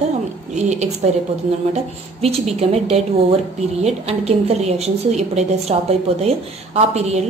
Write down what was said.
Expire అయిపోతుంది అనమాట. Which become a dead over period and chemical reactions ఎప్పుడైతే stop అయిపోతాయో ఆ పీరియడ్.